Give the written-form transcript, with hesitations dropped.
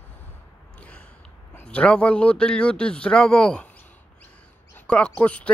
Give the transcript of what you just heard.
Zdravo, ludi ljudi, zdravo! Kako ste?